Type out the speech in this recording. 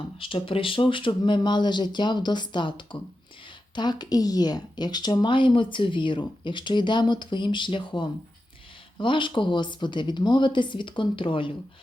Що прийшов, щоб ми мали життя в достатку. Так і є, якщо маємо цю віру, якщо йдемо Твоїм шляхом. Важко, Господи, відмовитись від контролю.